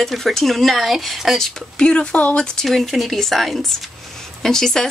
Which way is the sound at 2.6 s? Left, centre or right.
Centre.